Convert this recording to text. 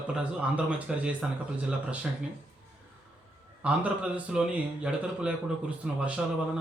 రాజు, ఆంధ్ర మత్స్యకార జేఏసీ అనకాపల్లి జిల్లా ప్రెసిడెంట్ని. ఆంధ్రప్రదేశ్లోని ఎడతెరపు లేకుండా కురుస్తున్న వర్షాల వలన.